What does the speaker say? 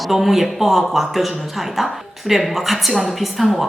너무 예뻐하고 아껴주는 사이다. 둘의 뭔가 가치관도 비슷한 것 같고.